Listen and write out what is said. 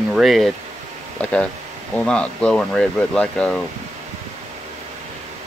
Red, like a, well, not glowing red, but like a